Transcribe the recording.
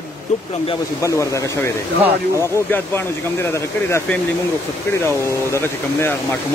ډوب کړم، بیا به بل ور دغه شوی دی. او هغه بیا دواړو چې کوم دی دغه کړی دا فیملی مونږ رخصت کړی دا او دغه چې کوم دی هغه ماشومان.